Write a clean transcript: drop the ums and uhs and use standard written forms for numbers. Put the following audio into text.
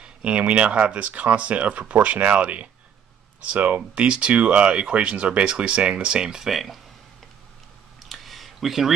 And we now have this constant of proportionality. So these two equations are basically saying the same thing. We can